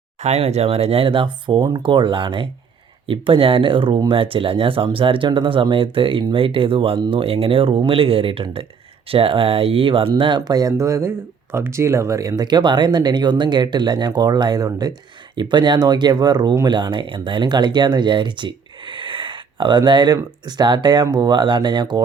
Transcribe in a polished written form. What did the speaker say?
Hi മച്ചാമാരെ, ഞാനിതാ phone കോളിലാണേ. ഇപ്പം ഞാൻ റൂം മാച്ചിലാണ്. ഞാൻ സംസാരിച്ചുകൊണ്ടിരുന്ന സമയത്ത് ഇൻവൈറ്റ് ചെയ്ത് വന്നു, എങ്ങനെയോ റൂമിൽ കയറിയിട്ടുണ്ട്. പക്ഷേ ഈ വന്ന എന്തോ ഇത് PUBG lover എന്തൊക്കെയോ പറയുന്നുണ്ട്, എനിക്കൊന്നും കേട്ടില്ല, ഞാൻ കോളിലായതുകൊണ്ട്. ഇപ്പം ഞാൻ നോക്കിയപ്പോൾ റൂമിലാണ്. എന്തായാലും കളിക്കാമെന്ന് വിചാരിച്ച്. അപ്പോൾ എന്തായാലും സ്റ്റാർട്ട് ചെയ്യാൻ പോവുക. അതാണ് ഞാൻ.